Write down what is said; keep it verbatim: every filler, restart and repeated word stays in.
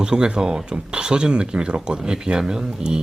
고속에서 좀 부서지는 느낌이 들었거든요. 에 비하면 이